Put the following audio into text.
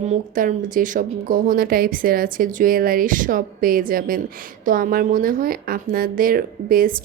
মুক্তার যেসব গহনা টাইপসের আছে, জুয়েলারি সব পেয়ে যাবেন। তো আমার মনে হয় আপনাদের বেস্ট।